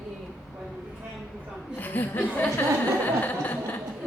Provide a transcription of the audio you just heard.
When you can, you can't.